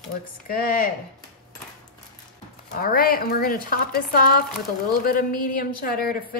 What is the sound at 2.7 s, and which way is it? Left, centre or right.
Speech, left.